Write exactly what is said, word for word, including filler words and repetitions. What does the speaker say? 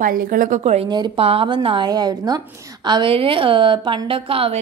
പല്ലുകളൊക്കെ കൊഴിഞ്ഞ ഒരു പാവം നായയായിരുന്നു. അവർ പണ്ടൊക്കെ അവർ.